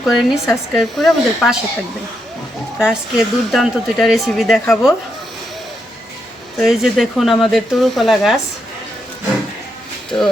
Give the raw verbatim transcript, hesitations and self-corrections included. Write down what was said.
করেনি, সাবস্ক্রাইব করে আমাদের পাশে থাকবেন। তো আজকে দুর্দান্ত দুইটা রেসিপি দেখাবো। তো এই যে দেখুন আমাদের তরুকলা গাছ। তো।